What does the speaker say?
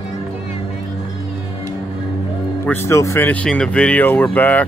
We're still finishing the video. We're back.